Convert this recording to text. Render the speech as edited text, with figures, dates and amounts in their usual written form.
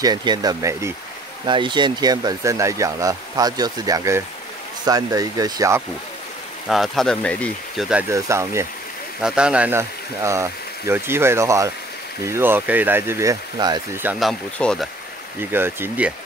线天的美丽。那一线天本身来讲呢，它就是两个山的一个峡谷，那它的美丽就在这上面。那当然呢，有机会的话，你如果可以来这边，那也是相当不错的一个景点。